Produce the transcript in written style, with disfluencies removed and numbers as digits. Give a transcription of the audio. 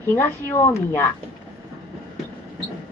東大宮。